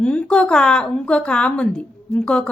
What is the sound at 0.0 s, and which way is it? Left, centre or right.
A woman's voice, centre.